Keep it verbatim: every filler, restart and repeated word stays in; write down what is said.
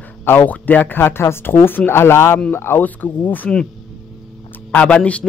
Auch der Katastrophenalarm ausgerufen. Aber nicht nur.